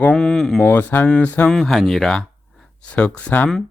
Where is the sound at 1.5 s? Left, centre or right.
Centre.